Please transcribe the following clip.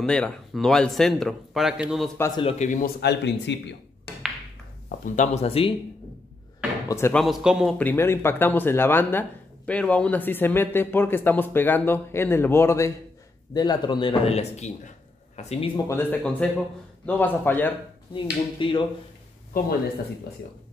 Tronera, no al centro, para que no nos pase lo que vimos al principio. Apuntamos así, observamos cómo primero impactamos en la banda, pero aún así se mete porque estamos pegando en el borde de la tronera de la esquina. Asimismo, con este consejo no vas a fallar ningún tiro como en esta situación.